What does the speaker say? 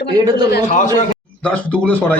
এটা তো নতুন। খাওয়ার সময় তার সুতোগুলো সরাই।